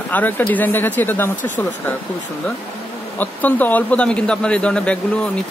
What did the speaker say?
আরো একটা ডিজাইন দেখাচ্ছি, এটার দাম হচ্ছে 1600 টাকা। খুবই সুন্দর, অত্যন্ত অল্প দামে কিন্তু আপনারা এই ধরনের ব্যাগগুলো নিতে।